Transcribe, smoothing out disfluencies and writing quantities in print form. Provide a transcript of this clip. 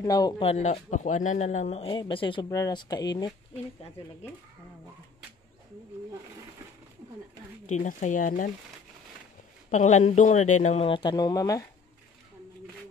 Now, pakuanan na lang no eh. Basta sobra ras kainit. Init ka ato lagi. Di na kayanan. Panglandong ra din ang mga tanong, mama.